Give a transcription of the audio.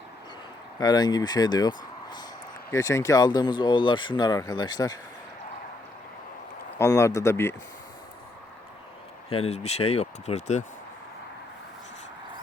Herhangi bir şey de yok. Geçenki aldığımız oğullar şunlar arkadaşlar. Onlarda da bir henüz bir şey yok, kıpırtı.